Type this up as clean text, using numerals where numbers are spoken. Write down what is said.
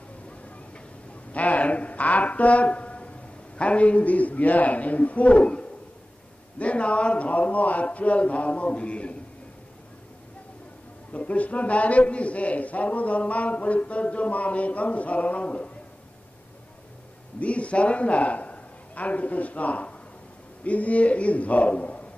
And after having this jnana in full, then our dharma, actual dharma begins. So Krishna directly says, Sarva dharman parityajya mamekam saranam vraja. This surrender unto Krishna is dharma.